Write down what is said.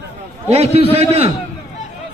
Oltinsoydan.